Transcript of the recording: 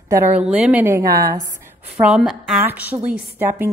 that are limiting us from actually stepping